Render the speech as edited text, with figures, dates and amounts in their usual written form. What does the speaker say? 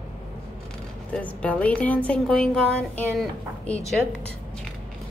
There's belly dancing going on in Egypt.